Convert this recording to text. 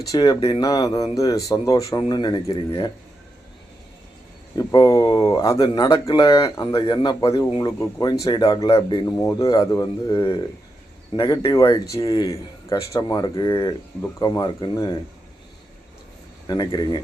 அப்படின்னா அது வந்து சந்தோஷம்னு நினைக்கிறீங்க. இப்போது அது நடக்கலை, அந்த எண்ண பதிவு உங்களுக்கு கோயின்சைட் ஆகலை அப்படின்னும் போது அது வந்து நெகட்டிவ் ஆகிடுச்சி, கஷ்டமாக இருக்குது, துக்கமாக இருக்குன்னு நினைக்கிறீங்க.